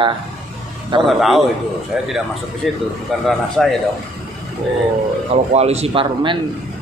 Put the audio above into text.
Oh, nggak tahu itu, saya tidak masuk ke situ, bukan ranah saya dong. Oh, kalau koalisi parlemen.